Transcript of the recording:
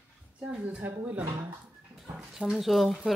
这样子才不会冷呢。他们说会。